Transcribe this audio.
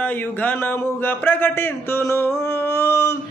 ఘనముగా ప్రకటింతును.